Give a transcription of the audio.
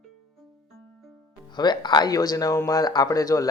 હવે આ યોજનાઓમાં આપણે જો